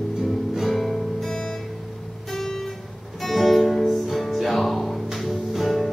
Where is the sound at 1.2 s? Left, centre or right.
Centre.